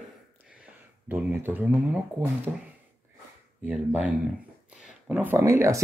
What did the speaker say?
Dormitorio número 4 y el baño. Bueno, familia, así.